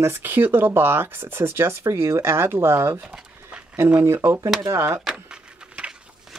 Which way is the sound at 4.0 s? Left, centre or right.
Right.